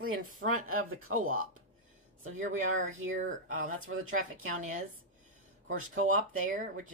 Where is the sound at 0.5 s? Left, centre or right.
Right.